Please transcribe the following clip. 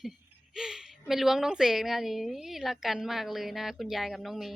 ไม่ล้วงน้องเสกนะคะนี่รักกันมากเลยนะคะคุณยายกับน้องเมย์